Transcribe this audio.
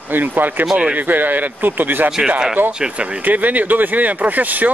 In qualche modo, perché era tutto disabitato, dove si veniva in processione.